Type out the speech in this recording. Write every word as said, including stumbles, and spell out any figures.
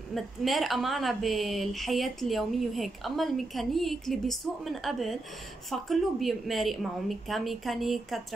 مارقة معنا بالحياة اليومية وهيك. أما الميكانيك اللي بيسوق من قبل فكله بيمارق معه ميكانيك.